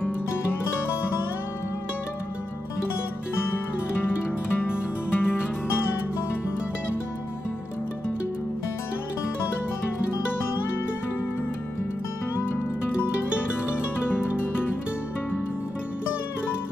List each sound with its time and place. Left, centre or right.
3.5 s music: left